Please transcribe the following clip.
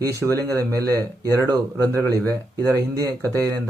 ಈ ಶಿವಲಿಂಗದ ಮೇಲೆ ಎರಡು ರಂಧ್ರಗಳಿವೆ. ಇದರ ಹಿಂದಿನ ಕಥೆ ಏನೆಂದರೆ.